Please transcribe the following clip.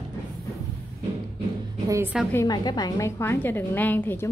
Thì sau khi mà các bạn may khóa cho đường nan thì chúng